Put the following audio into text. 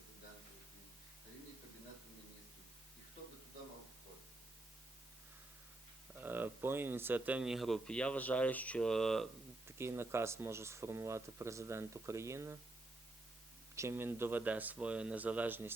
Президента України, на рівні Кабінету міністрів, і хто би туди мав входити? По ініціативній групі. Я вважаю, що такий наказ може сформувати президент України, чим він доведе свою незалежність.